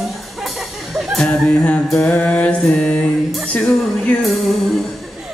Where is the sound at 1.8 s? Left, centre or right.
Centre.